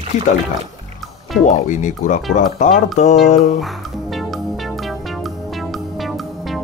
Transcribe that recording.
Kita lihat. Wow, ini kura-kura turtle.